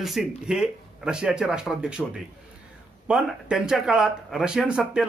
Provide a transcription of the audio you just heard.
Yeltsin हे रशियाचे राष्ट्राध्यक्ष होते. पण त्यांच्या काळात रशियन सत्तेला